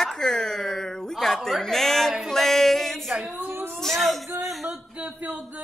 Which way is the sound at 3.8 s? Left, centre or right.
Centre.